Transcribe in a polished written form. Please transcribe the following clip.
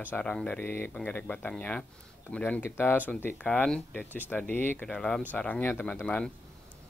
Sarang dari penggerek batangnya. Kemudian kita suntikkan decis tadi ke dalam sarangnya teman-teman.